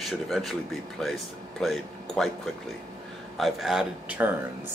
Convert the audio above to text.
Should eventually be played quite quickly. I've added turns.